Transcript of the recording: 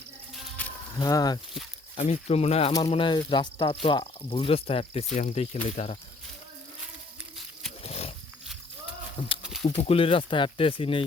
হ্যাঁ, আমি তো মনে হয়, আমার মনে হয় রাস্তা তো ভুল রাস্তায় হাঁটতেছি। এখন দেখে তারা উপকূলের রাস্তায় হাঁটতেছি নেই।